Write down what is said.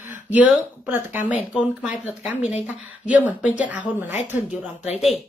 យើងប្រតិកម្មមែនកូនខ្មែរប្រតិកម្មមានន័យថាយើងមិនពេញចិត្តអាហ៊ុនម៉ាណែតធ្វើនាយករដ្ឋមន្ត្រីទេ។